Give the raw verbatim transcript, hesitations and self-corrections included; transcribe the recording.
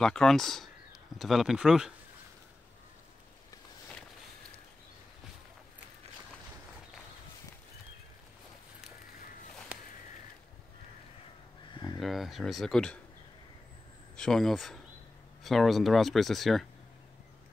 Blackcurrants developing fruit. And there, uh, there is a good showing of flowers on the raspberries this year.